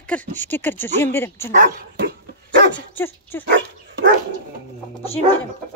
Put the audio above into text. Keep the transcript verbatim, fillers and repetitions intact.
Кір, ішке кір, жүр, жем берем, жүр. Жүр, жүр, жүр. Жем берем.